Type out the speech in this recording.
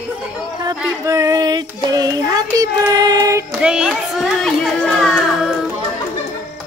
Happy birthday, happy birthday to you.